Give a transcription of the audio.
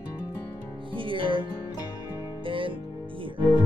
here, and here.